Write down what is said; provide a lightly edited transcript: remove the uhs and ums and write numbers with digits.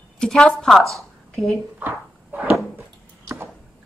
Details part, okay.